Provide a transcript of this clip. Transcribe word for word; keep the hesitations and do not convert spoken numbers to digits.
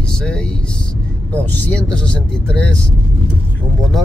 Seis, no, ciento sesenta y tres rumbo norte.